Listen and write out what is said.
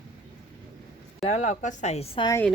แล้วเราก็ใส่ไส้